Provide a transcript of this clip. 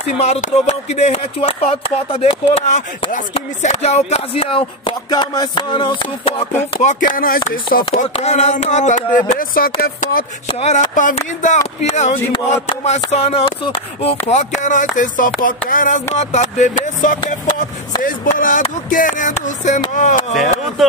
Cima do trovão que derrete o asfalto, falta decolar. Elas que me cede a ocasião, foca, mas só não sufoca. O foco é nós, cê só foca nas notas. Bebê só quer foto, chora pra vir dar um peão de moto, mas só não o foco é nós, cê só foca nas notas. Bebê só quer foto, cês bolado querendo ser nós. 02.